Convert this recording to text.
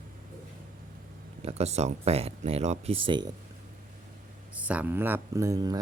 แล้วก็ 28 ในรอบพิเศษ สำหรับ1นะ